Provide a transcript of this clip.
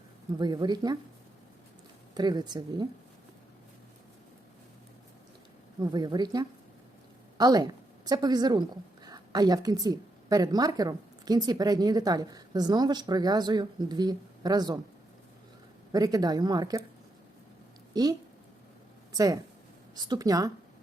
Виворітня, три лицеві, виворітня. Але це по візерунку. А я в кінці перед маркером, в кінці передньої деталі, знову ж пров'язую дві разом. Перекидаю маркер. І це ступня.